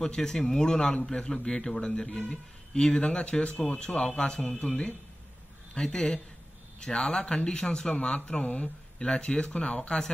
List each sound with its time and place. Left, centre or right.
0.0 s a man's voice: centre
5.8 s a man's voice: centre
8.0 s speech: left